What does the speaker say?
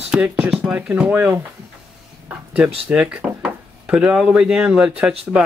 Stick just like an oil dipstick. Put it all the way down, let it touch the bottom.